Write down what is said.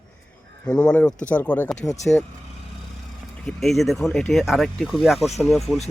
হনুমানের অত্যাচার করে। এটি হচ্ছে এই যে দেখুন, এটি আরেকটি খুবই আকর্ষণীয় ফুল।